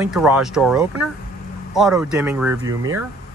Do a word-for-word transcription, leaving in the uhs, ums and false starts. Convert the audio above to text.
Garage door opener, auto dimming rear view mirror,